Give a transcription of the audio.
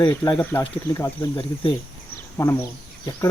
ఇట్లాగా ప్లాస్టిక్ని కాల్చడం జరిగితే మనము ఎక్కడ.